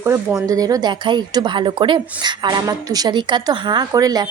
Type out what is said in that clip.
করে বন্ধুদেরও দেখাই একটু ভালো করে। আর আমার তুষারিকা তো হাঁ করে।